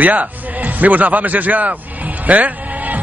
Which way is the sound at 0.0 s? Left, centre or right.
Right.